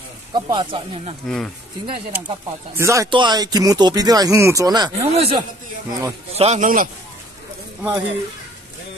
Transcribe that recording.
Ka pachat ni na. Thing dai se lang ka pachat. Chi jai tua kimutopi ding a hung chu na. Hung chu. Sa nang la. Ama hi.